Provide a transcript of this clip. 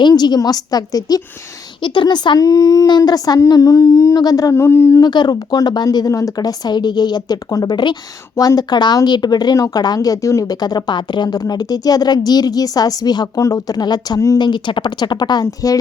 ರೇಂಜಿಗೆ ಮಸ್ತ್ ಆಗ್ತೈತಿ. ಈ ಥರನ ಸಣ್ಣ ಅಂದ್ರೆ ಸಣ್ಣ, ನುಣ್ಣಗಂದ್ರೆ ನುಣ್ಣಗೆ ರುಬ್ಕೊಂಡು ಬಂದು ಇದನ್ನ ಒಂದು ಕಡೆ ಸೈಡಿಗೆ ಎತ್ತಿಟ್ಕೊಂಡು ಬಿಡ್ರಿ. ಒಂದು ಕಡಾವಂಗಿ ಇಟ್ಬಿಡ್ರಿ. ನಾವು ಕಡಾವಂಗಿ ಅಂತೀವಿ, ನೀವು ಬೇಕಾದ್ರೆ ಪಾತ್ರೆ ಅಂದ್ರೆ ನಡಿತೈತಿ. ಅದ್ರಾಗ ಜೀರಿಗೆ ಸಾಸ್ವೆ ಹಾಕ್ಕೊಂಡು ಅವತ್ರನ್ನೆಲ್ಲ ಚಂದಂಗಿ ಚಟಪಟ ಚಟಪಟ ಅಂತ ಹೇಳಿ.